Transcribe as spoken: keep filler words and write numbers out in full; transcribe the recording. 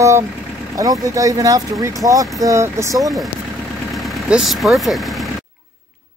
Um, I don't think I even have to reclock the, the cylinder. This is perfect.